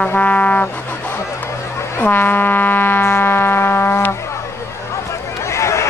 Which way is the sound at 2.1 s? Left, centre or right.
Left.